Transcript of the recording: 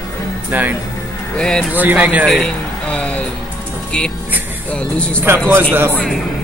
9. And we're commentating Losers Finals Game Capitalize the F. 1.